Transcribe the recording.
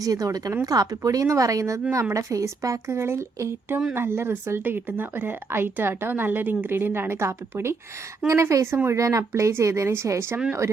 ചെയ്ത് കൊടുക്കണം. കാപ്പിപ്പൊടി എന്ന് പറയുന്നത് നമ്മുടെ ഫേസ് പാക്കുകളിൽ ഏറ്റവും നല്ല റിസൾട്ട് കിട്ടുന്ന ഒരു ഐറ്റം കേട്ടോ. നല്ലൊരു ഇൻഗ്രീഡിയന്റ് ആണ് കാപ്പിപ്പൊടി. അങ്ങനെ ഫേസ് മുഴുവൻ അപ്ലൈ ചെയ്തതിന് ശേഷം ഒരു